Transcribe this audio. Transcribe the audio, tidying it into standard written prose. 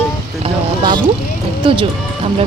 বাবু আর তোজো, আমরা।